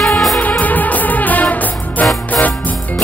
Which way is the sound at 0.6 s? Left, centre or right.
Left.